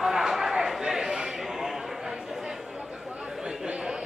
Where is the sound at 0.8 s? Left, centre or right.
Centre.